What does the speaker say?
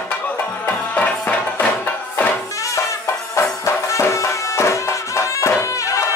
(no speech)